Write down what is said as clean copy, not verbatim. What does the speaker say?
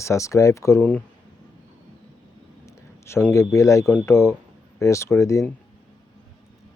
Subscribe করুন, সঙ্গে bell আইকনটাও press করে দিন।